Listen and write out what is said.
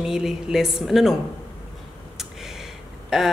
Less, no.